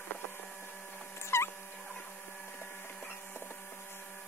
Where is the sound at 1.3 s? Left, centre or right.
Left.